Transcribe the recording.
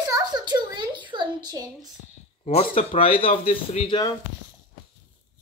There's also two instructions. What's the price of this, Rija?